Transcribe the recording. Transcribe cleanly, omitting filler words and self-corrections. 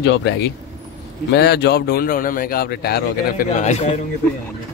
Job रहेगी, मैं job ढूंढ रहा हूँ ना, मैं कहा आप रिटायर हो गए ना फिर मैं आ जाऊँ। रिटायर होंगे तो।